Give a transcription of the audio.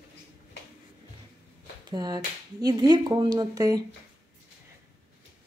Так, и две комнаты.